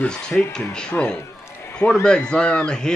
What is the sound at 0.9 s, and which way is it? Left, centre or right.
Speech, left.